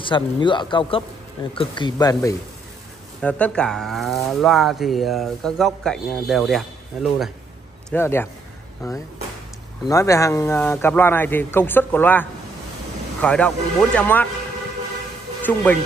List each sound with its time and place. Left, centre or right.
0.0 s speech: centre
9.8 s speech: centre
15.4 s speech: centre